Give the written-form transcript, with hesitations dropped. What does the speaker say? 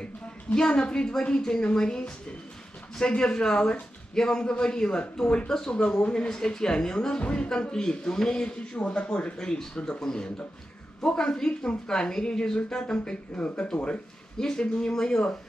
Я на предварительном аресте содержалась, я вам говорила, только с уголовными статьями. У нас были конфликты, у меня есть еще вот такое же количество документов. По конфликтам в камере, результатом которых, если бы не мое